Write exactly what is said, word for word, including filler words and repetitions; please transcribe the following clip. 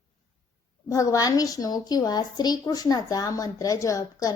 भगवान विष्णू किंवा श्रीकृष्णाचा मंत्र जप.